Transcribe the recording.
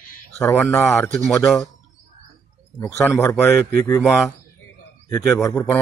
सर्वांना आर्थिक मदत, नुकसान भरपाई, पीक विमा हे ते भरपूर प्रमाणात.